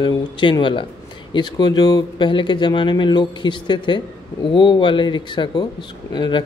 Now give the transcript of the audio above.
Chain वाला। इसको जो पहले के ज़माने में लोग खींचते थे वो वाले रिक्शा को रख।